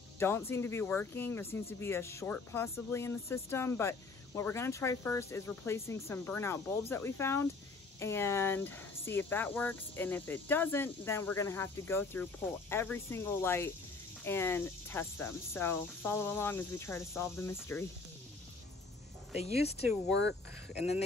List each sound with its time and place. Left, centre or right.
0.2 s speech: centre
20.1 s speech: left